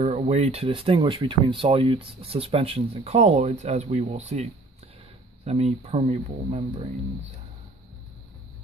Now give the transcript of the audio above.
Way to distinguish between solutes, suspensions, and colloids, as we will see. Semi-permeable membranes.